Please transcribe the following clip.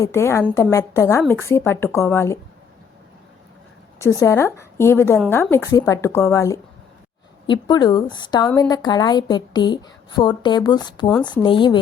అయితే అంత మెత్తగా మిక్సీ పట్టుకోవాలి. చూసారా, ఈ విధంగా మిక్సీ పట్టుకోవాలి. ఇప్పుడు స్టవ్ మీద కడాయి పెట్టి 4 టేబుల్ స్పూన్స్ నెయ్యి.